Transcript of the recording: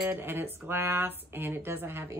And it's glass and it doesn't have